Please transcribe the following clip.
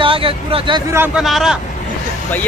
आ गए पूरा जय श्री राम का नारा। भैया।